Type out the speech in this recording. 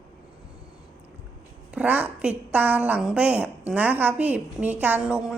พระปิดตาหลังแบบนะคะพี่มีการลง